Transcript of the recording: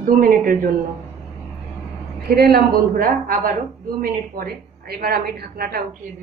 2 মিনিটের জন্য। ফিরে এলাম বন্ধুরা আবারও 2 মিনিট পরে। এবার আমি ঢাকনাটা উঠিয়ে দেব।